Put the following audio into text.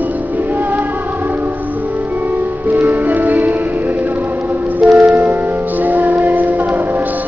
Dievas ir nebijo jo. Žemės pakraščiai.